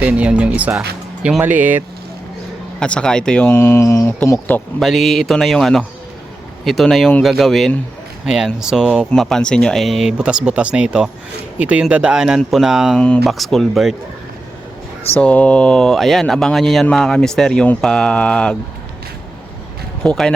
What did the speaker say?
Yun yung isa. Yung maliit at saka ito yung tumuktok. Bali ito na yung ano, ito na yung gagawin. Ayan, so kung mapansin nyo ay butas-butas na ito. Ito yung dadaanan po ng box culvert. So ayan, abangan nyo yan mga kamister, yung pag hukay.